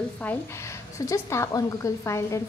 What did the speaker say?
File. So just tap on Google File, then.